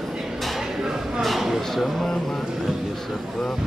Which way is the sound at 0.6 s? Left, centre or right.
Centre.